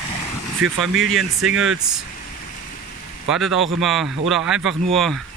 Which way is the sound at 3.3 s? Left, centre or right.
Centre.